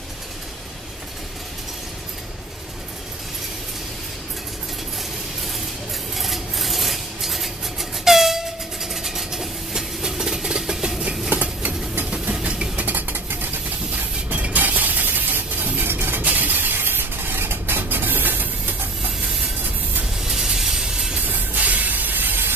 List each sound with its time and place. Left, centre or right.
6.1 s filing: centre
8.0 s train: centre
8.8 s vehicle: centre
12.4 s vehicle: centre
12.8 s vehicle: right
14.4 s a sound: right
20.2 s a sound: centre
21.3 s train: right